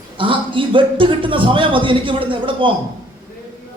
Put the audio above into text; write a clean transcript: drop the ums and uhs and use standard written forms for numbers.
ഈ വെട്ട് കിട്ടുന്ന സമയം മതി എനിക്ക് ഇവിടുന്ന് എവിടെ പോകാം?